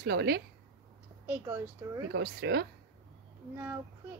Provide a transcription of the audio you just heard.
Slowly. It goes through. It goes through. Now quick.